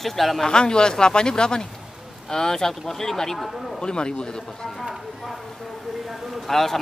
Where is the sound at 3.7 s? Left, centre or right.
Left.